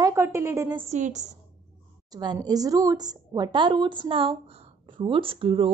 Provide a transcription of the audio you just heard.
Dicotyledonous seeds. One is roots. What are roots now? Roots grow